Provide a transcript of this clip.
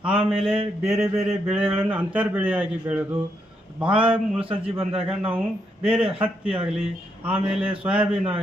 ಆಮೇಲೆ ಬೇರೆ ಬೇರೆ ಬೆಳೆಗಳನ್ನು ಅಂತರ್ ಬೆಳೆಯಾಗಿ ಬೆಳೆದು, ಭಾಳ ಮುಳ್ಸಜ್ಜಿ ಬಂದಾಗ ನಾವು ಬೇರೆ ಹತ್ತಿ ಆಗಲಿ, ಆಮೇಲೆ ಸೋಯಾಬೀನ್.